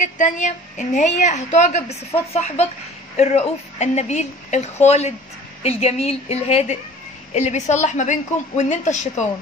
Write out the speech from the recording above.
التانية ان هي هتعجب بصفات صاحبك الرؤوف النبيل الخالد الجميل الهادئ اللي بيصلح ما بينكم، وان انت الشيطان.